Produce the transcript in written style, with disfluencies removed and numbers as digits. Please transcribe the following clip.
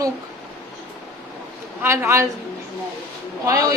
আর আর হয় ওই।